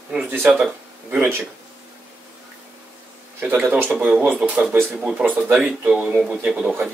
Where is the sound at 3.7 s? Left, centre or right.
Right.